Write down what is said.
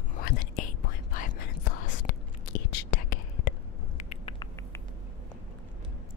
More than 8.5 minutes lost each decade.